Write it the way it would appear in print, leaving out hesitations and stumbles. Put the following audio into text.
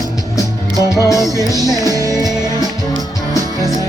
뭐 먹을래?